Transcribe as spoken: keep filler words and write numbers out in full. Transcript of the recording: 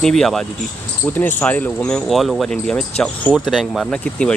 भी आबादी थी उतने सारे लोगों में ऑल ओवर इंडिया में फोर्थ रैंक मारना कितनी बड़ी।